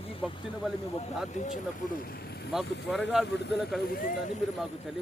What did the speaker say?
భక్తుని వల్ల మేము ప్రార్థించినప్పుడు మాకు త్వరగా విడుదల కలుగుతుందని మీరు మాకు.